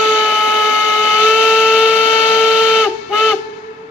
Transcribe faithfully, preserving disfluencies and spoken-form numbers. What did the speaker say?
(no speech)